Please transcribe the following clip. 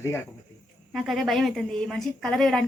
నాకు అదే భయం అవుతుంది, ఈ మనిషికి కలర్ వేయడానికి.